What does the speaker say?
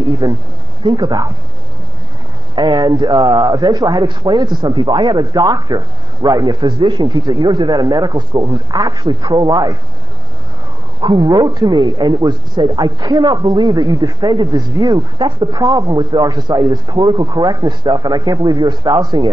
Even think about. And eventually I had to explain it to some people. I had a doctor write me, a physician teacher at University of Nevada Medical School, who's actually pro-life, who wrote to me and said, I cannot believe that you defended this view. That's the problem with our society, this political correctness stuff, and I can't believe you're espousing it.